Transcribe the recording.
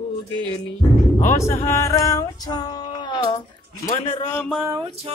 गेनी। होस हराउँछ, मन रमाउँछ।